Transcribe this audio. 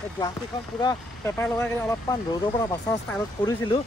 এই গ্লাছকেইখন পূৰা পেপাৰ লগাই কিনে অলপমান ৰ'দৰ পৰা বাচা ষ্টাইলত কৰিছিলোঁ।